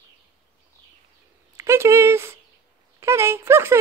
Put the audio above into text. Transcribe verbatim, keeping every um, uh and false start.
Peaches! Kenny! Fluxy!